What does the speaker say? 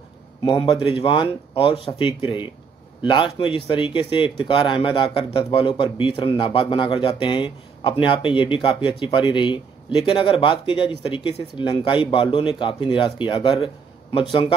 मोहम्मद रिजवान और शफीक की रही। लास्ट में जिस तरीके से इफ्तिखार अहमद आकर 10 बॉलों पर 20 रन नाबाद बनाकर जाते हैं, अपने आप में ये भी काफ़ी अच्छी पारी रही। लेकिन अगर बात की जाए जिस तरीके से श्रीलंकाई बॉलरों ने काफ़ी निराश किया, अगर मधुशंका।